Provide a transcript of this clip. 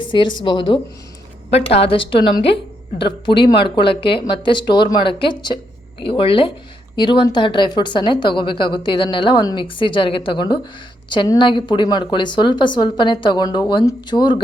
ಸೇರಿಸಬಹುದು. ಬಟ್ ಆದಷ್ಟು ನಮಗೆ ಪುಡಿ ಮಾಡ್ಕೊಳ್ಳೋಕ್ಕೆ ಮತ್ತು ಸ್ಟೋರ್ ಮಾಡೋಕ್ಕೆ ಒಳ್ಳೆ ಇರುವಂತಹ ಡ್ರೈ ಫ್ರೂಟ್ಸನ್ನೇ ತೊಗೋಬೇಕಾಗುತ್ತೆ. ಇದನ್ನೆಲ್ಲ ಒಂದು ಮಿಕ್ಸಿ ಜಾರಿಗೆ ತಗೊಂಡು ಚೆನ್ನಾಗಿ ಪುಡಿ ಮಾಡ್ಕೊಳ್ಳಿ. ಸ್ವಲ್ಪ ಸ್ವಲ್ಪನೇ ತಗೊಂಡು ಒಂಚೂರು.